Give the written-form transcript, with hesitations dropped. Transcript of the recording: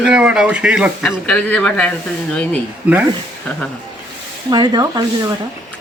বাটাও সেই লাগছে। আমি কালকে বাটা নই নেই। না। মারি দাও কালজিরা বাটা।